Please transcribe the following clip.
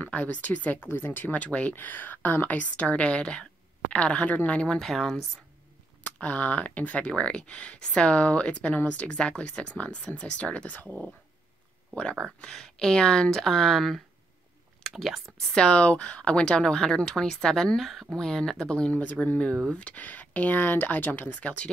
I was too sick, losing too much weight. I started at 191 pounds in February. So it's been almost exactly 6 months since I started this whole whatever. And yes, so I went down to 127 when the balloon was removed, and I jumped on the scale 2